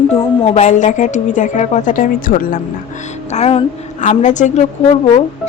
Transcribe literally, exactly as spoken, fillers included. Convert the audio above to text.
কিন্তু মোবাইল দেখা, টিভি দেখার কথাটা আমি ধরলাম না, কারণ আমরা যেগুলো করব।